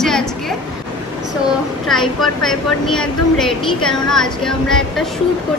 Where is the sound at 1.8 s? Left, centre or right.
Centre.